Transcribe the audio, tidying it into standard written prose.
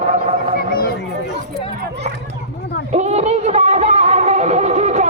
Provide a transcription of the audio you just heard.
Ilish Baba.